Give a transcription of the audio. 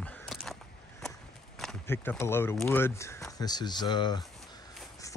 We picked up a load of wood. This is